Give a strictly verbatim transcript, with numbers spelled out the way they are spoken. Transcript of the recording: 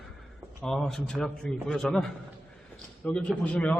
어, 지금 제작 중이고요. 저는 여기 이렇게 보시면.